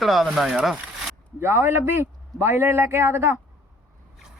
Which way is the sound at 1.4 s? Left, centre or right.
Right.